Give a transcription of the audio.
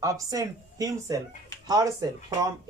Absent himself, herself from.